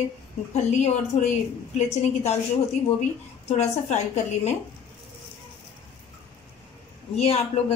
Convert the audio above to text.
फल्ली और थोड़ी खुले चने की दाल जो होती है वो भी थोड़ा सा फ्राई कर ली मैं। ये आप लोग।